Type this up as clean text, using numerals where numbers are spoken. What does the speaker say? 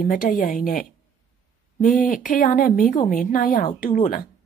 မတက်ရရင်နဲ့မင်းခရနဲ့မင်းကိုမင်းနှိုင်းရအောင်တူလို့လား။